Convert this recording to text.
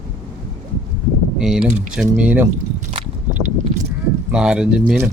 മീനും ചെമ്മീനും നാരൻ ചെമ്മീനും.